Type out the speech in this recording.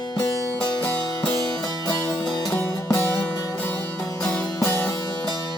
(no speech)